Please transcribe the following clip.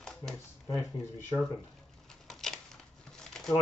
Nice knife needs to be sharpened.